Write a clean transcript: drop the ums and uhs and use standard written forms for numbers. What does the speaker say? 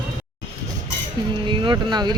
ಈಗ ನೋಡ್ರಿ ನಾವು.